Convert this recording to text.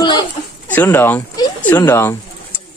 Sundong, sundong.